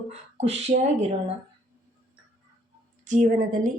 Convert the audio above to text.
ಖುಷಿಯಾಗಿರೋಣ ಜೀವನದಲ್ಲಿ.